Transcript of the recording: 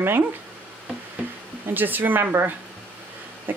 And just remember, the